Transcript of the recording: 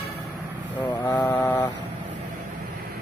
So,